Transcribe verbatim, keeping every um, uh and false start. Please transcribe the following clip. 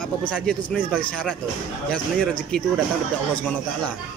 Apa-apa saja tu sebenarnya sebagai syarat tu. Yang sebenarnya rezeki tu datang daripada Allah Subhanahu Wa Taala.